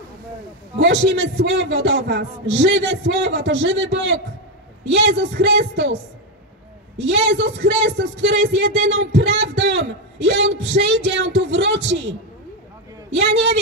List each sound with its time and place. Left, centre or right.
0.7 s speech: right
7.1 s speech: right